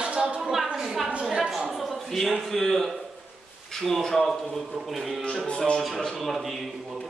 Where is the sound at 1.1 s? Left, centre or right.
Right.